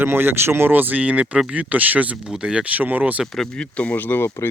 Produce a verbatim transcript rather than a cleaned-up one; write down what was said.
Якщо морози її не приб'ють, то щось буде. Якщо морози приб'ють, то, можливо, прийде.